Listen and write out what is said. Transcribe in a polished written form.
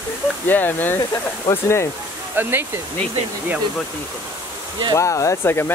Yeah, man. What's your name? Nathan. Nathan. Yeah, we're both Nathan. Yeah. Wow, that's like a